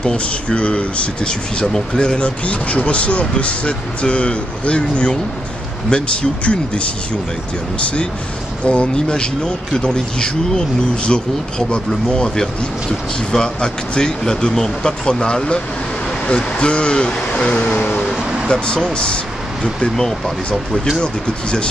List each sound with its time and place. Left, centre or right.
0.0 s speech: left
17.7 s vehicle: left
18.5 s speech: centre
20.0 s speech: centre
21.0 s speech: left